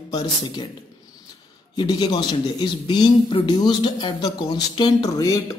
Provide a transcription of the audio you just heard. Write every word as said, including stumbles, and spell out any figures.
Per second. ये decay constant है, is being produced at the constant rate.